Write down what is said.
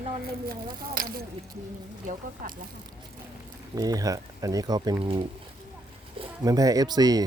นอนในเมืองแล้วก็มาดูอีกทีนึงเดี๋ยวก็กลับแล้วค่ะ นี่ฮะ อันนี้ก็เป็น แม่แม่ FC.